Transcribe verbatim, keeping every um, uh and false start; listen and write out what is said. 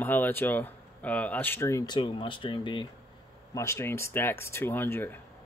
Holla at y'all. Uh, I stream too. My stream be, my stream stacks two hundred.